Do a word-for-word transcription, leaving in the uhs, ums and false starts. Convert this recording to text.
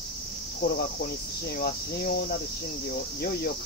ところがここに主神は神奥なる真理をいよいよ。